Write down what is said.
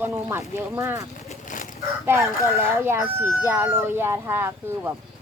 โนมัติเยอะมาก แป้งก็แล้วยาฉีดยาโรยยาทาคือแบบ